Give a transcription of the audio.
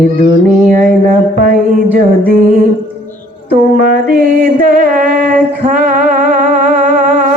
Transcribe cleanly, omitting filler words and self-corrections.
দুনিয়ায় না পাই যদি তোমারে দেখা।